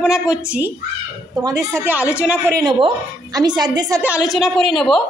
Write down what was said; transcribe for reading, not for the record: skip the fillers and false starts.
করছি, তোমাদের সাথে আলোচনা করে নেব, আমি স্যারদের সাথে আলোচনা করে নেব।